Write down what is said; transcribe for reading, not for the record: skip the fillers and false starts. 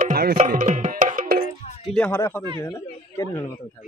আৰু নুঠিলে। পিলে সদায় ফটো উঠে না? কেইদিন হ'ল ফটো উঠা?